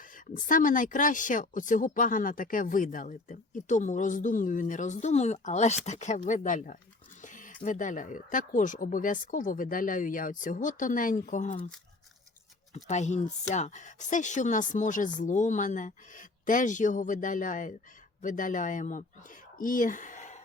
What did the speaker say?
Саме найкраще оцього пагана таке видалити. І тому роздумую, не роздумую, але ж таке видаляю. Видаляю. Також обов'язково видаляю я оцього тоненького пагінця. Все, що в нас може зломане, теж його видаляємо. І